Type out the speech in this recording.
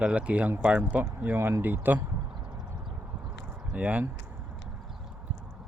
Lalakihang farm po yung andito. Ayan.